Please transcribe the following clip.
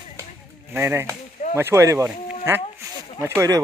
ไหนไหนมาช่วยด้วยบ่เนี่ยฮะ มาช่วยด้วย